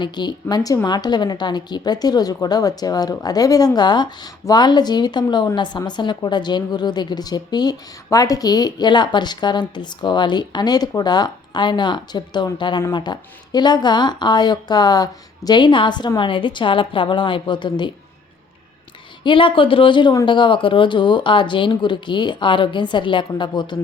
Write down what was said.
మంచి మాటలు వినటానికి ప్రతిరోజు కూడా వచ్చేవారు. అదేవిధంగా వాళ్ళ జీవితంలో ఉన్న సమస్యలను కూడా జైన్ గురువు దగ్గర చెప్పి వాటికి ఎలా పరిష్కారం తెలుసుకోవాలి అనేది కూడా ఆయన చెప్తూ ఉంటారనమాట. ఇలాగా ఆ యొక్క జైన్ ఆశ్రమం అనేది చాలా ప్రబలం అయిపోతుంది. ఇలా కొద్ది రోజులు ఉండగా ఒకరోజు ఆ జైన్ గురికి ఆరోగ్యం సరి లేకుండా పోతుంది.